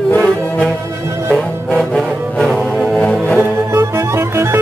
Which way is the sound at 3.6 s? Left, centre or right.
Right.